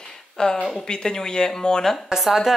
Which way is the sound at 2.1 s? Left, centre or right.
Centre.